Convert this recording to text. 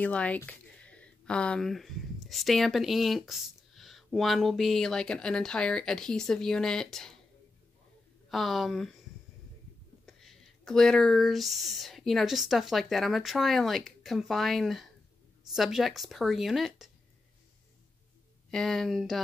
Like Stampin' inks. One will be like an entire adhesive unit. Glitters, you know, just stuff like that. I'm going to try and like confine subjects per unit. And